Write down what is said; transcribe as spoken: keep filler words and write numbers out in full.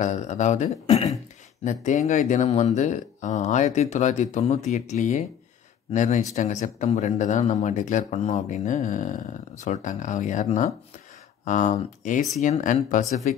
அதாவது இந்த தேங்காய் தினம் வந்து ஆயிரத்தி தொள்ளாயிரத்தி தொண்ணூற்றி எட்டுலேயே நிர்ணயிச்சிட்டாங்க. செப்டம்பர் ரெண்டு தான் நம்ம டிக்ளேர் பண்ணோம் அப்படின்னு சொல்லிட்டாங்க. அவங்க யாருன்னா ஏசியன் அண்ட் பசிபிக்.